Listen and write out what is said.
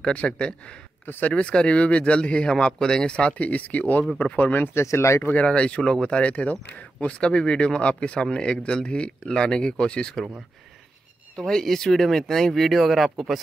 कर सकते हैं। तो सर्विस का रिव्यू भी जल्द ही हम आपको देंगे। साथ ही इसकी और भी परफॉर्मेंस, जैसे लाइट वगैरह का इशू लोग बता रहे थे, तो उसका भी वीडियो मैं आपके सामने एक जल्द ही लाने की कोशिश करूँगा। तो भाई इस वीडियो में इतना ही। वीडियो अगर आपको पसंद